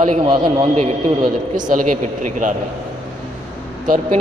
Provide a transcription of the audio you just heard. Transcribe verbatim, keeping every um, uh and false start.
தற்காலிகமாக நோன்பை விட்டு விடுவதற்கு சலுகை பெற்றிருக்கிறார்கள். கர்ப்பிணி.